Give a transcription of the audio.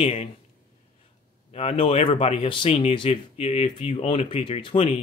Now, I know everybody has seen these. If you own a P320,